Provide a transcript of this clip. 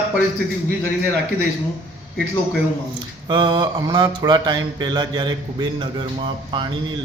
પરિસ્થિતિ ઊભી કરીને રાખી દઈશ હું, એટલું કહેવું માગું છું. હમણાં થોડા ટાઈમ પહેલાં જ્યારે કુબેરનગરમાં પાણીની